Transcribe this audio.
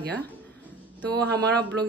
गया। तो हमारा ब्लॉग।